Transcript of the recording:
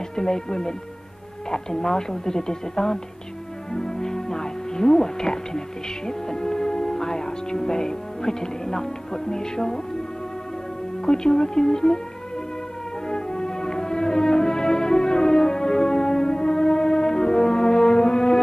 Underestimate women. Captain Marshall's at a disadvantage. Now, if you were captain of this ship and I asked you very prettily not to put me ashore, could you refuse me?